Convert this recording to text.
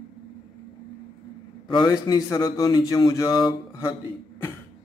પ્રવેશની શરતો નીચે મુજબ હતી.